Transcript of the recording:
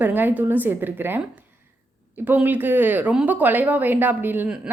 பெருங்காயத்தூளும் சேர்த்துருக்கிறேன். இப்போ உங்களுக்கு ரொம்ப குலைவாக வேண்டாம் அப்படின்னா